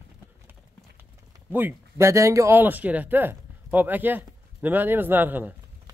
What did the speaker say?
Bu badanga olish kerak-da. Xo'p, aka, nima deymiz narxini?